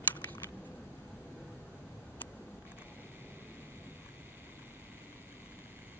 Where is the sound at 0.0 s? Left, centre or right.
Left.